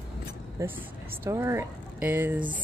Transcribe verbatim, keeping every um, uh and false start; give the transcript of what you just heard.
This store is